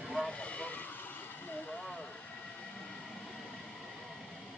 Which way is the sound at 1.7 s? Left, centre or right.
Left.